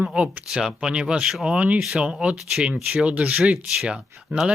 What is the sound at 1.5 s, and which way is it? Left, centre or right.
Speech, right.